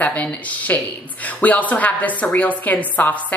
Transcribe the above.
7 shades. We also have the SurrealSkin Soft